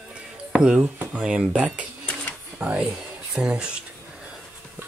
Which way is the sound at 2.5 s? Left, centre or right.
Right.